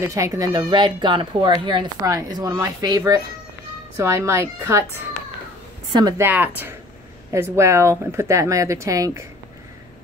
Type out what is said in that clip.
Tank, and then the red Goniopora here in the front is one of my favorite. So I might cut some of that as well and put that in my other tank.